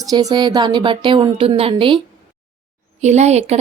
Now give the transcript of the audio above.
చేసే దాన్ని బట్టే ఉంటుందండి. ఇలా ఎక్కడ.